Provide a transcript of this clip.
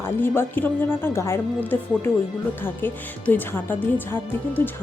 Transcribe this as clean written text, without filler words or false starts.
বালি বা কীরকম যেন একটা গায়ের মধ্যে ফোটে, ওইগুলো থাকে। তো এই ঝাঁটা দিয়ে ঝাড় দিয়ে কিন্তু।